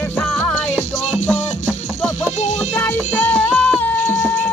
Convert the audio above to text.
সায় যত যত বুঝাইতে।